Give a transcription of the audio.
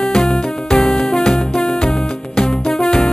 (no speech)